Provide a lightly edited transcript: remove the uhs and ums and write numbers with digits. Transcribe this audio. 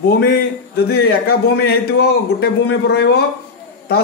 ଭୂମି ଯଦି ଏକା ଭୂମି ହେଇଥିବ, ଗୋଟେ ଭୂମି ଉପରେ ରହିବ। ତା।